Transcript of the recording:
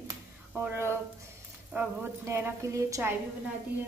और अब नैना के लिए चाय भी बना दी है।